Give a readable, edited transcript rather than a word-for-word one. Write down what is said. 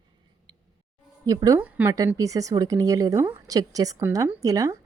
ఇప్పుడు mutton pieces ఉడికినాయో లేదో check చేసుకుందాం. ఇలా.